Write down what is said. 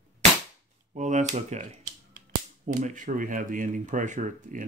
Well, that's okay. We'll make sure we have the ending pressure at the end.